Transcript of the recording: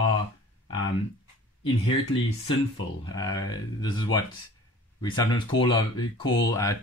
Are inherently sinful. This is what we sometimes call